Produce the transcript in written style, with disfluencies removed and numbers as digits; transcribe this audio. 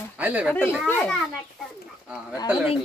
അല്ലേ വെട്ടല്ലേ? ആ, വെട്ടല്ലേ.